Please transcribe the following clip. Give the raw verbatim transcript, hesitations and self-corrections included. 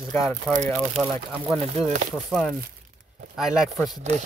Just got a Target. I was like, I'm gonna do this for fun. I like first edition.